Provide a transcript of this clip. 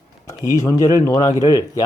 이 존재를 논하기를.